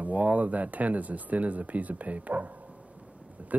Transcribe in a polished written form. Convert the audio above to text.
The wall of that tent is as thin as a piece of paper.